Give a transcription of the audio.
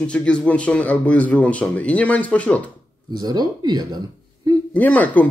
Licznik jest włączony albo jest wyłączony. I nie ma nic pośrodku. 0 i 1. Nie ma.